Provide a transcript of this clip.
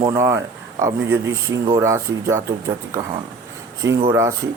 নয় আপনি যদি সিংহ রাশির জাতক জাতিকা হন। সিংহ রাশি।